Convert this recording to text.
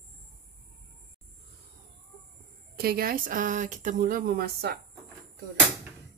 Okay guys, kita mula memasak tu.